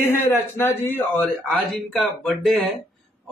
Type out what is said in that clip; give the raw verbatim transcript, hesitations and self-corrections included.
ये है रचना जी और आज इनका बर्थडे है।